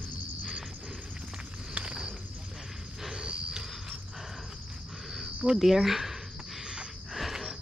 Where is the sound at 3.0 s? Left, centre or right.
Centre.